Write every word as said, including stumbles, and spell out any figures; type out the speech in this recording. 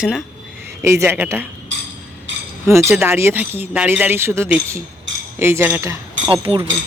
না এই জায়গাটা হচ্ছে দাঁড়িয়ে থাকি, দাঁড়িয়ে দাঁড়িয়ে শুধু দেখি এই জায়গাটা অপূর্ব।